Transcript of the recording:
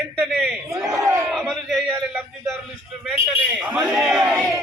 వెంటనే అమలు చేయాలి. లబ్ధిదారుల లిస్టు వెంటనే.